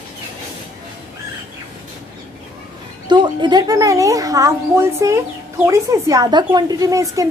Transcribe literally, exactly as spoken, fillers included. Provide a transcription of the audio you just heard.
तो इधर पे मैंने हाफ बोल से थोड़ी सी ज़्यादा क्वांटिटी में इसके।